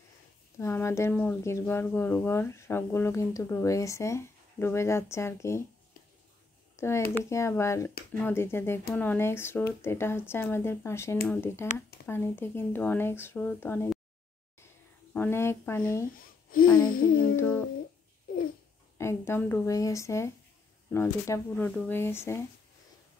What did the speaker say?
তো আমাদের মুরগির ঘর, গরু ঘর সবগুলো কিন্তু ডুবে গেছে, ডুবে যাচ্ছে আর কি। তো এদিকে আবার নদীতে দেখুন অনেক স্রোত। এটা হচ্ছে আমাদের পাশের নদীটা, পানিতে কিন্তু অনেক স্রোত, অনেক অনেক পানি, পানিতে কিন্তু একদম ডুবে গেছে, নদীটা পুরো ডুবে গেছে।